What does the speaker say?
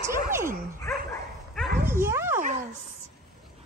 Doing? Oh, yes.